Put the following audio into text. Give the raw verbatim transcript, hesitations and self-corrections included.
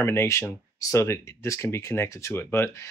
Termination so that this can be connected to it. But